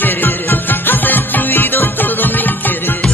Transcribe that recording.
Querer, has destruido todo mi querer.